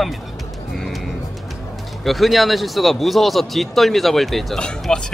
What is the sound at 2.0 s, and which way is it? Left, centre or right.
Speech, centre.